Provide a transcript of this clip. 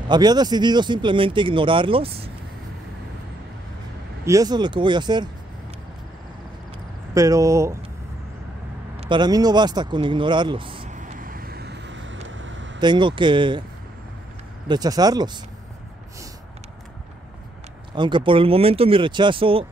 Había decidido simplemente ignorarlos y eso es lo que voy a hacer. Pero para mí no basta con ignorarlos. Tengo que rechazarlos. Aunque por el momento mi rechazo